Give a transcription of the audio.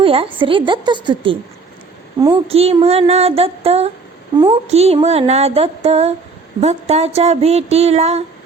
या श्री दत्तस्तुती. मुखी म्हणा दत्त, मुखी म्हणा दत्त, भक्ताच्या भेटीला.